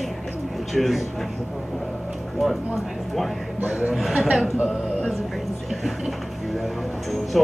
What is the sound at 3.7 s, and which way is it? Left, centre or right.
Speech, right.